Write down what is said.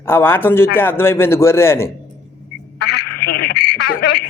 ఆ వాటం చూస్తే అర్థమైపోయింది గొర్రె అని. అర్థమైంది.